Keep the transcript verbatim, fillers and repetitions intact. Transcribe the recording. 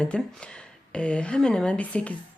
E, hemen hemen bir sekiz.